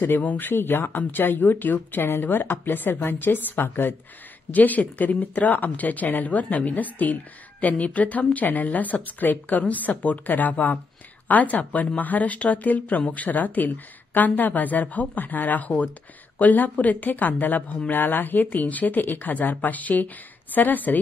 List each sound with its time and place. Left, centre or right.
0.0 s speech: left
4.5 s speech: left